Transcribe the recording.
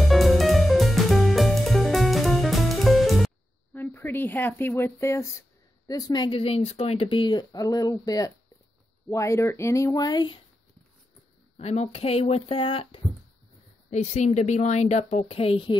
I'm pretty happy with this. This magazine's going to be a little bit wider anyway. I'm okay with that. They seem to be lined up okay here.